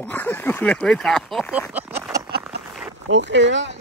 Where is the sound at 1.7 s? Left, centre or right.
Right.